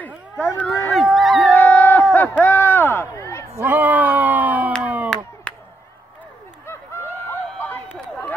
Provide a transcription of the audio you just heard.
Diamond ring! Yeah! Whoa!